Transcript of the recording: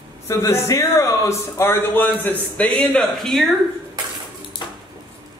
So the zeros are the ones that they end up here.